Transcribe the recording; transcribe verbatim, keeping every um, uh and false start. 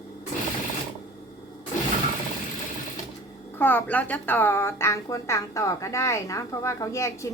ขอบเราจะต่อต่างคนต่างต่อก็ได้นะ เพราะว่าเขาแยกชิ้น